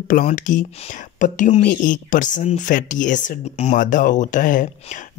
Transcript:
Plant की पत्तियों में एक person fatty acid मादा होता है।